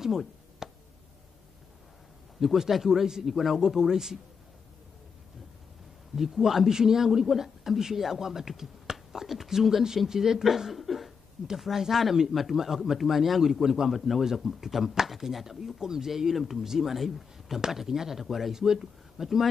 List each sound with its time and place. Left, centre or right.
0.0 s a sound: centre
2.4 s a man's voice: centre
6.1 s a man's voice: centre